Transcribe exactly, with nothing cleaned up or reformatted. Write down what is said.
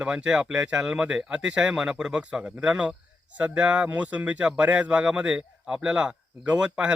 सर्वांचे आपल्या चॅनलमध्ये अतिशय मनपूर्वक स्वागत. मित्रांनो, सध्या मोसंबीच्या बऱ्याच भागामध्ये आपल्याला गवत पाहायला.